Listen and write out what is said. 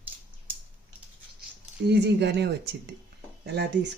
ఈజీగానే వచ్చింది. ఎలా తీసుకు.